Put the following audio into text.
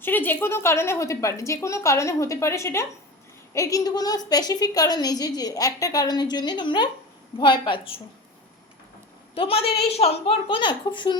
সেটা যে কোনো কারণে হতে পারে, যে কোনো কারণে হতে পারে সেটা। এর কিন্তু কোনো স্পেসিফিক কারণ নেই যে একটা কারণের জন্যে তোমরা ভয় পাচ্ছ। তোমাদের এই সম্পর্ক না খুব সুন্দর।